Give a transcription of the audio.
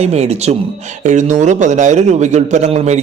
മേടിച്ചും 700, 10,000 രൂപയ്ക്ക് ഉൽപ്പന്നങ്ങൾ.